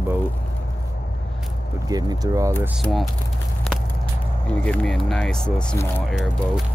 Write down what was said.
Boat would get me through all this swamp and get me a nice little small airboat.